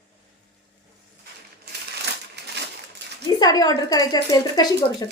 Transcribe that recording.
ही sari order करायची असेल तर कशी करू शकता?